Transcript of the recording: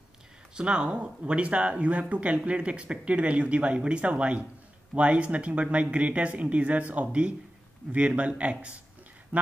So now what is the, you have to calculate the expected value of the y. What is the y? Y is nothing but my greatest integers of the variable x.